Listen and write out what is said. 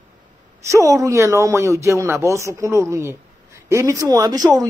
Ṣé òru yẹn lọ ọmọ yẹn ò jẹun nàbọ̀ ń sunkún lóru yẹn? Èmi tí wọn àbí ṣé òru.